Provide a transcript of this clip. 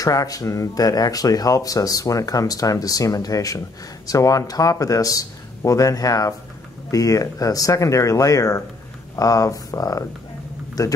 Traction that actually helps us when it comes time to cementation. So on top of this, we'll then have the secondary layer of the